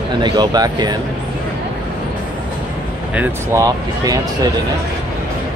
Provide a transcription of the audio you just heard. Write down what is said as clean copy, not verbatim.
And they go back in. And it's locked. You can't sit in it.